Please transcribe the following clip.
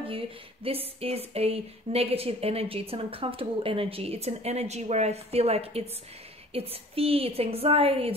You, this is a negative energy. It's an uncomfortable energy. It's an energy where I feel like it's fear, it's anxiety, it's